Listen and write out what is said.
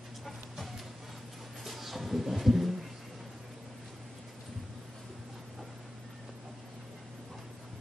Scoot it up here.